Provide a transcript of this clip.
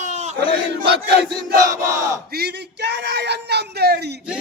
കടലിൻ മക്കൾ സിന്ദാബാദ്. ജീവിക്കാനായി അന്നം തേടി.